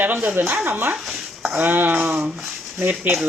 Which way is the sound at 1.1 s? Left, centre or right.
Centre.